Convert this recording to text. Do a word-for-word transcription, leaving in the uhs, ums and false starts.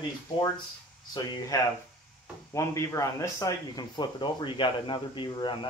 These boards, so you have one beaver on this side, you can flip it over, you got another beaver on the